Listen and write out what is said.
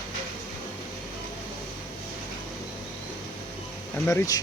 Americi.